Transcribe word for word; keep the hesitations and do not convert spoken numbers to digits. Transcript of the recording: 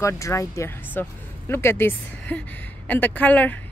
Got dried there. So look at this. And the color.